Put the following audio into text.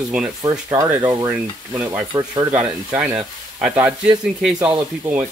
When it first started over in, when I first heard about it in China, I thought just in case all the people went